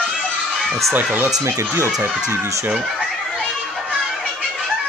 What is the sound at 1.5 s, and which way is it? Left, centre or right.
Speech, right.